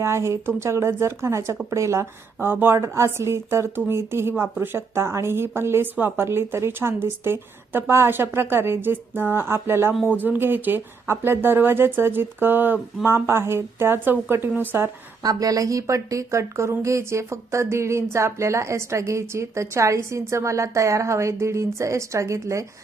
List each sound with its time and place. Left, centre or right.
0.0 s a woman's voice: right
15.2 s a woman's voice: right